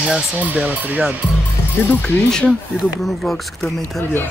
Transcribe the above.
A reação dela, tá ligado? E do Christian e do Bruno Vlogs, que também tá ali, ó.